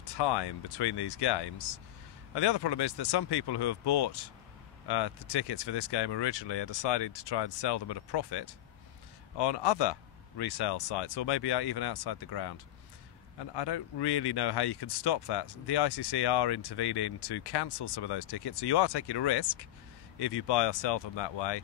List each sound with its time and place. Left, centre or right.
0.0 s speech: left